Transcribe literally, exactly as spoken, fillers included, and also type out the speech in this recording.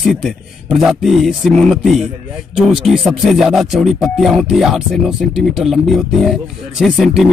प्रजाति सीमोन्नति, जो उसकी सबसे ज़्यादा चौड़ी पत्तियां होती है, आठ से नौ सेंटीमीटर लंबी होती हैं, छः सेंटीमीटर।